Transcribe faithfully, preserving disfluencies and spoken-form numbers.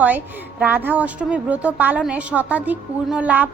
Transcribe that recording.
হয় রাধা অষ্টমী ব্রত পালনে শতাধিক পূর্ণ লাভ।